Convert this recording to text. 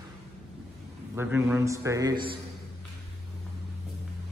Living room space.